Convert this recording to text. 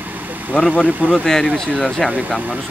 गर्नुपर्ने पूर्व तयारीको चिजहरू चाहिँ हामीले काम गर्न।